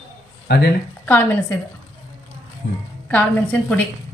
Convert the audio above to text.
ಅದೇನೆ? ಕಾಳು ಮೆಣಸು ಇದು. ಕಾಳು ಮೆಣಸಿನ ಪುಡಿ.